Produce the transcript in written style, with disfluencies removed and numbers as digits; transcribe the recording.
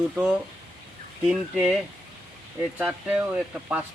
দুটো, তিনটে, এ চারটে ও একটা পাঁচটা।